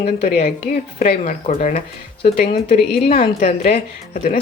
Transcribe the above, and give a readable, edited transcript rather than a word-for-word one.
ತೆಂಗಿನ ತುರಿ ಹಾಕಿ ಫ್ರೈ ಮಾಡ್ಕೊಳ್ಳೋಣ. ಸೊ ತೆಂಗಿನ ತುರಿ ಇಲ್ಲ ಅಂತಂದರೆ ಅದನ್ನು